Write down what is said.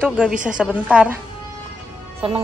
Itu gak bisa sebentar. Seneng.